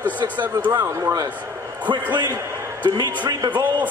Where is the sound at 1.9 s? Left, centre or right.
Right.